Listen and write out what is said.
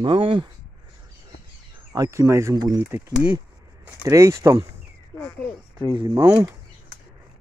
Limão. Aqui mais um bonito aqui. Três, Tom. Não, três. Três limão.